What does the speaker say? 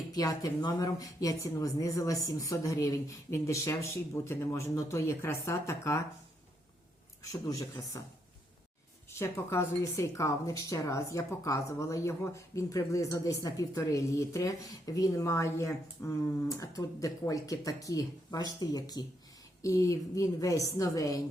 П'ятим номером я ціну знизила 700 гривень. Він дешевший бути не може. Ну то є краса така, що дуже краса. Ще показую цей кавник ще раз. Я показувала його. Він приблизно десь на 1,5 літри. Він має тут декольки такі, бачите, які. І він весь новенький.